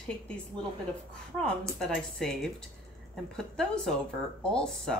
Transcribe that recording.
Take these little bit of crumbs that I saved and put those over also.